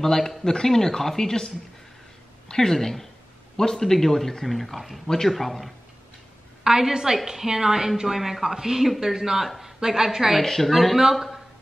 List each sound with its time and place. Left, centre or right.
0.0 s a woman's voice: centre
6.6 s a woman's voice: centre
10.4 s a woman's voice: centre